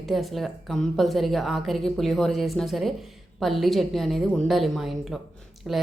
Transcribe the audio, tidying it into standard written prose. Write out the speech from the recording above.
అయితే అసలు కంపల్సరీగా ఆఖరికి పులిహోర చేసినా సరే పల్లీ చట్నీ అనేది ఉండాలి మా ఇంట్లో.